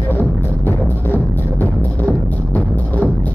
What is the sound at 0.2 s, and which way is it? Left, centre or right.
Music, left.